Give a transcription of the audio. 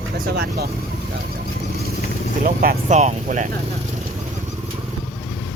ไปสวรรค์บ่ สิลงปากซองพู้นแหละ